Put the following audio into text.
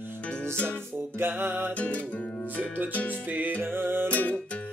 Dos afogados, eu tô te esperando.